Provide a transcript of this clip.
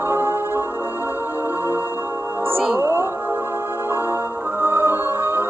5.